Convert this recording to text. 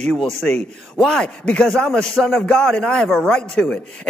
You will see. Why? Because I'm a son of God and I have a right to it.